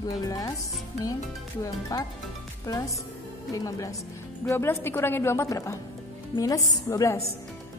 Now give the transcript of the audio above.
12 min 24 plus 15. 12 dikurangi 24 berapa? Minus 12.